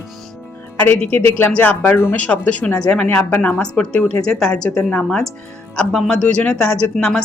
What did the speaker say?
আর এদিকে দেখলাম যে আব্বার রুমে শব্দ শোনা যায়, মানে আব্বা নামাজ পড়তে উঠেছে, তাহাজ্জুদের নামাজ। আব্বা আম্মা দুইজনে তাহাজ্জুদ নামাজ।